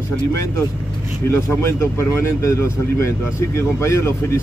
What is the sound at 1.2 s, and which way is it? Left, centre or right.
Speech, left.